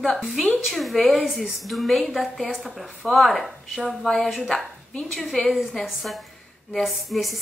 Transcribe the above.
20 vezes do meio da testa para fora já vai ajudar. 20 vezes nesse